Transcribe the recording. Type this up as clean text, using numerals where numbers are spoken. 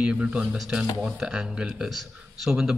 Able to understand what the angle is. So when the